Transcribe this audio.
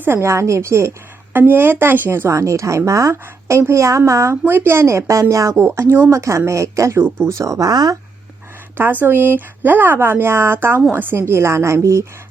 စ္ဆာန်များအနေဖြင့်အမြဲတန့်ရှင်းစွာနေထိုင်ပါ။အိမ်ဖျားမှာမှုေးပြန့်တဲ့ပန်းများကိုအညှိုးမခံဘဲကပ်လှူပူဇော်ပါ။ဒါဆိုရင်လက်လာပါများကောင်းမွန်အဆင်ပြေလာနိုင်ပြီး။